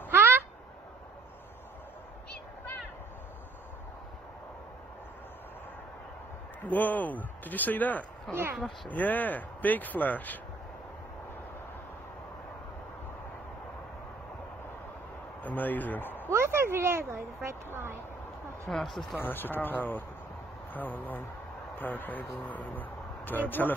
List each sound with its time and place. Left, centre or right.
0.1 s a sound: right
6.6 s speech: left
15.4 s speech: left
16.3 s speech: right
18.7 s speech: centre
19.1 s a man's voice: left